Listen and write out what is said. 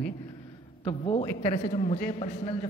तो वो एक तरह से जो मुझे पर्सनल जो।